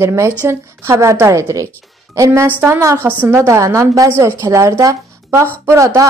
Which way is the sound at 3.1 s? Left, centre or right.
Right.